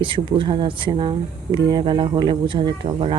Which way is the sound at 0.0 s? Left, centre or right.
Centre.